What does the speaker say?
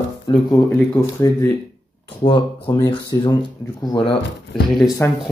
Les coffrets des 3 premières saisons. Du coup voilà, j'ai les 5